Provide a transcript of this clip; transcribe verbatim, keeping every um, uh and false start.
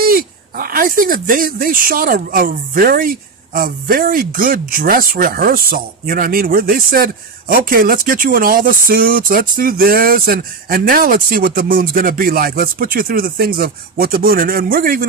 I think that they, they shot a, a very, a very good dress rehearsal. You know what I mean? Where they said, okay, let's get you in all the suits. Let's do this. And, and now let's see what the moon's gonna be like. Let's put you through the things of what the moon, and, and we're even